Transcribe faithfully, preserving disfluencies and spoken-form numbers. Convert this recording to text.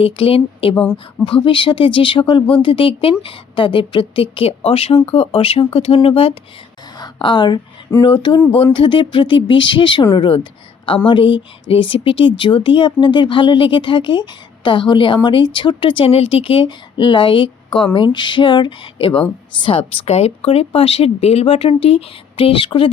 দেখলেন এবং ভবিষ্যতে যে সকল বন্ধু দেখবেন তাদের প্রত্যেককে অসংখ্য অসংখ্য ধন্যবাদ। আর নতুন বন্ধুদের প্রতি বিশেষ অনুরোধ, আমার এই রেসিপিটি যদি আপনাদের ভালো লেগে থাকে তাহলে আমার এই ছোট্ট চ্যানেলটিকে like, comment, share এবং সাবস্ক্রাইব করে পাশের বেল বাটনটি প্রেস করে।